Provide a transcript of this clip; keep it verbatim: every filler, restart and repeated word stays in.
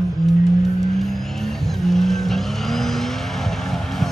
(no speech)